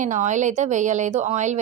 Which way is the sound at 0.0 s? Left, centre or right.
Right.